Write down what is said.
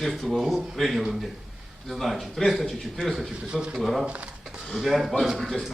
Чисту вагу прийняли в них. Не знаю, чи 300, чи 400, чи 500 кг буде важити десь.